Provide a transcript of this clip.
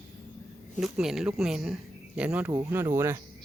ลูกเหม็น ลูกเหม็น เดี๋ยวนวดหู นวดหูหน่อย